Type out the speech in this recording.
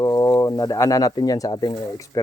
So nadaanan natin yan sa ating experiment.